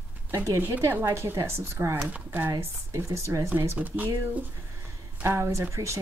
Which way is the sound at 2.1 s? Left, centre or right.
Right.